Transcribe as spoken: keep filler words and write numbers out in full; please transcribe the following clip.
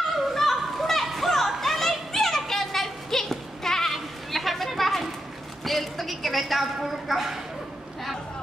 Mauno, tule ulos, täällä ei vieläkään näy ketään. Kyllähän me vähän telttakin keretään purkaa.